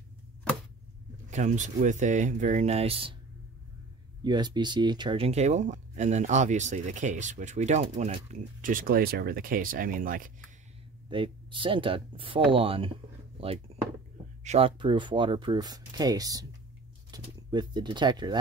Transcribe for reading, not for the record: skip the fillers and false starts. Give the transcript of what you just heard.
Comes with a very nice USB-C charging cable, and then obviously the case, which we don't want to just glaze over the case. I mean, like, they sent a full-on, like, shockproof, waterproof case with the detector.